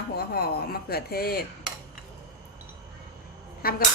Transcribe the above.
หัวหอมมะเขือเทศ ทำกับ